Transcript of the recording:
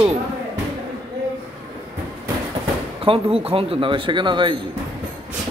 카운트 후 카운트 나가, 3개 나가야지.